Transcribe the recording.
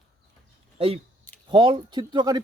এই ফল ছিদ্রকারী।